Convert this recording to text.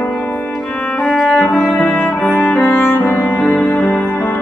(no speech)